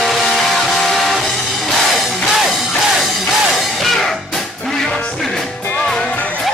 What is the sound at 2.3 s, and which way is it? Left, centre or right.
Music, centre.